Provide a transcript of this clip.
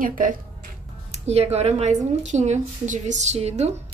Até. E agora mais um lookinho de vestido.